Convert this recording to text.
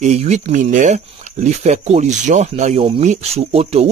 e 8 minè, li fè kolizyon nan yon mi sou otowout.